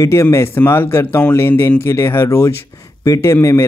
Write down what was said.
Paytm मैं इस्तेमाल करता हूँ लेन देन के लिए हर रोज़। पेटीएम में मेरा।